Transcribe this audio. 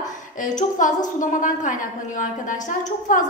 Çok fazla sulamadan kaynaklanıyor arkadaşlar. Çok fazla